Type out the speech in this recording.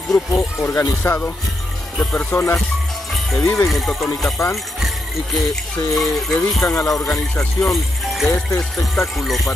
Grupo organizado de personas que viven en Totonicapán y que se dedican a la organización de este espectáculo.